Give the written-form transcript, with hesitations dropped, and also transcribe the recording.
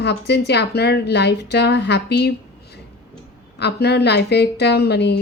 ভাবছেন যে আপনার লাইফটা হ্যাপি, আপনার লাইফে একটা মানে।